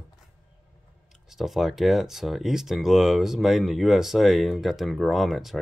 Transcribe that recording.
Stuff like that. So Easton glove is made in the USA and got them grommets right.